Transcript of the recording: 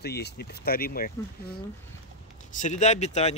Есть неповторимая. Среда обитания.